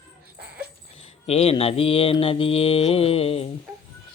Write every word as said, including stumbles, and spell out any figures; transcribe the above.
ஏ நதியே நதியே.